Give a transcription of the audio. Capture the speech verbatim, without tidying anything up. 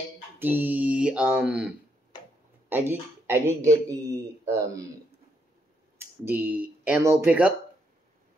The um, I did I did get the um, the ammo pickup.